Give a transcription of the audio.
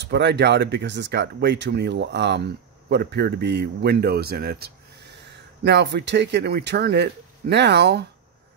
But I doubt it because it's got way too many what appear to be windows in it. Now, if we take it and we turn it, now